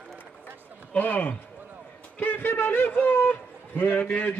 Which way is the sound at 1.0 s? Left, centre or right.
Left.